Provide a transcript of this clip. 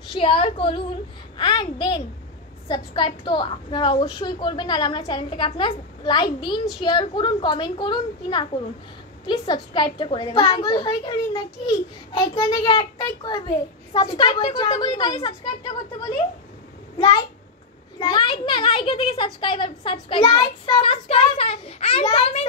Share করুন, and then subscribe তো আপনারা অবশ্যই করবেন। আর আমরা চ্যানেলটাকে আপনারা লাইক দিন, শেয়ার করুন, কমেন্ট করুন কি না করুন, প্লিজ সাবস্ক্রাইবটা করে দেবেন। পাগল হয়ে গেলি নাকি? এখানে একটাই করবে। সাবস্ক্রাইবটা করতে বলি, তাহলে সাবস্ক্রাইবটা করতে বলি। লাইক লাইক না, লাইকের থেকে subscribe, subscribe, like, subscribe and comment.